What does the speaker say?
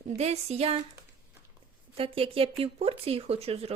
Десь я, так як я пів порції хочу зробити,